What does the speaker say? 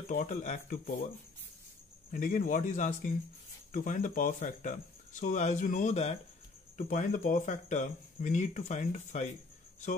Total active power. And again, what is asking? To find the power factor. So as you know that to find the power factor, we need to find phi. So